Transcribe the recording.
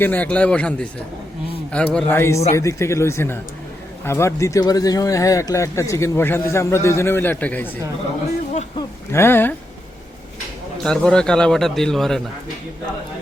Chicken একলাই বসান দিছে, তারপর রাইস এদিক থেকে লইছে না। আবার দ্বিতীয়বারে যে সময় হ্যাঁ একলা একটা চিকেন বসান দিছে, আমরা দুজনে মিলে একটা খাইছি। হ্যাঁ, তারপরে কালাবাটা দিল ভরে না।